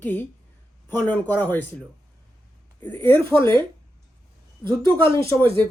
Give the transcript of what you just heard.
প্রণয়ন করা হয়েছিল। এর ফলে যুদ্ধকালীন সময় যে